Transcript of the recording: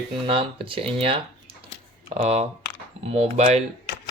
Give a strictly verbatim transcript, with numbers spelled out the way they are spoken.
નામ, પછી અહીંયા મોબાઈલ.